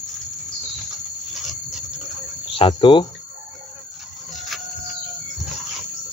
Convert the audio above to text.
Satu.